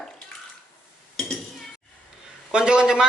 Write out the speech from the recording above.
கொஞ்சம் கொஞ்சமாக.